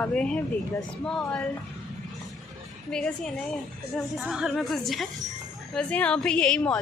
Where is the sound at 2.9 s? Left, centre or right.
Centre.